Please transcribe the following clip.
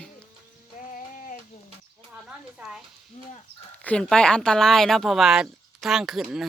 ขึ้นไปอันตรายเนาะ เพราะว่าทางขึ้นนะ